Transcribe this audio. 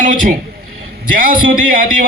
માનું છું, જ્યાં સુધી આદિવાસી.